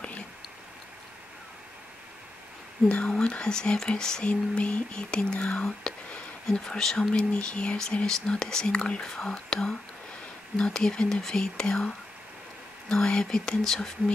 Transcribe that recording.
No one has ever seen me eating out, and for so many years there is not a single photo, not even a video, no evidence of me.